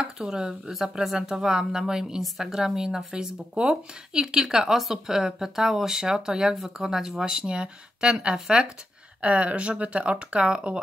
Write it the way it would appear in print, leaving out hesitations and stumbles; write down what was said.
Który zaprezentowałam na moim Instagramie i na Facebooku, i kilka osób pytało się o to, jak wykonać właśnie ten efekt, żeby te oczka